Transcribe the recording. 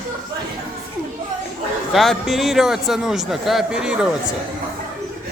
Кооперироваться нужно, кооперироваться.